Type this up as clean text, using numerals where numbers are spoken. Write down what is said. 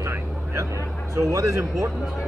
Time. Yeah. So what is important?